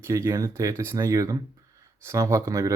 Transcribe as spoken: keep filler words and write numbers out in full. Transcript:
Türkiye geneli T Y T'sine girdim. Sınav hakkında biraz.